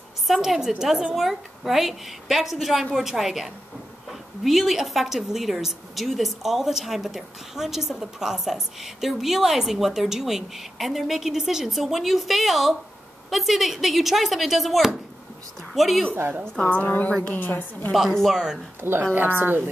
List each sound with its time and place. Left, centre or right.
0.3 s a woman's voice: centre
16.1 s a woman's voice: right
16.5 s a woman's voice: left
16.8 s a woman's voice: left
18.3 s a woman's voice: centre
18.8 s a woman's voice: right